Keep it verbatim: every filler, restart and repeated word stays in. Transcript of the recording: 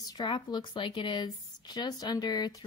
Strap looks like it is just under three.